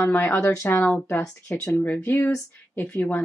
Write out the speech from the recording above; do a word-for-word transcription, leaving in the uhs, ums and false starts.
On my other channel, Best Kitchen Reviews, if you want.